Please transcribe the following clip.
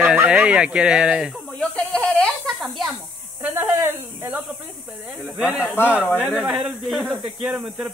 Ella quiere ser. Como yo quería ser Elsa, cambiamos. Rene es el otro príncipe de él. Rene va a ser el viejito que quiere meter.